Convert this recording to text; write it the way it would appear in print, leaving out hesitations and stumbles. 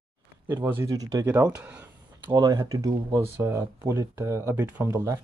It was easy to take it out. All I had to do was pull it a bit from the left.